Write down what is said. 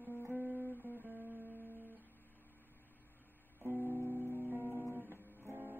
(no speech)